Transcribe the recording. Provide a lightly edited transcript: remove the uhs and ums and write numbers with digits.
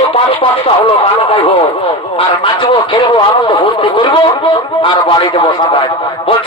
পাঁচ পাঁচটা হলো গান গাইবো আর নাচবো, খেলবো, আনন্দ ফুর্তি করবো আর বাড়িতে বসা যায়। বলছে।